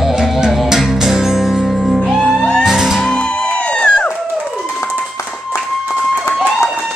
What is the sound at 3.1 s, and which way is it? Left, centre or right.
Music, left.